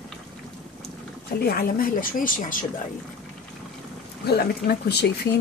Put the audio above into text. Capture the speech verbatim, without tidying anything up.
خليها على مهلها شوي شي عشر دقايق. وهلا مثل ما انكم شايفين.